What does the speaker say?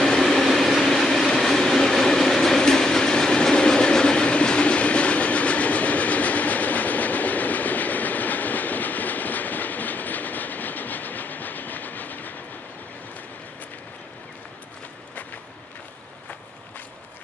(no speech)